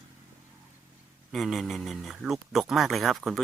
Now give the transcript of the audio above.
นี่นี่นี่นี่ลูกดกมากเลยครับคุณผู้